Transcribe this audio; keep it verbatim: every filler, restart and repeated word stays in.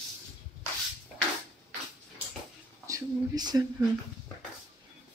Julesanna.